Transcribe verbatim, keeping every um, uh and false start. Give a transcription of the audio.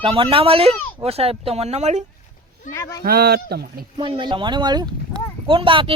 તમને ના મળી? ઓ સાહેબ, તમને ના મળી? ના ભાઈ. હા, તમારી. મન મળી. તમારે મળી? કોણ બાકી?